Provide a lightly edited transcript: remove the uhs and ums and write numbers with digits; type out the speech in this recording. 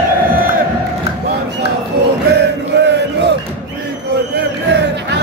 ما نخافوا من والو في كل بلاد.